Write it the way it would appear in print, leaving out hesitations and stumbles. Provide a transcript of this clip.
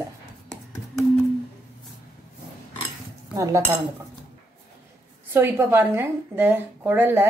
நல்லா கலந்துக்கணும். ஸோ இப்போ பாருங்கள், இந்த குழல்ல.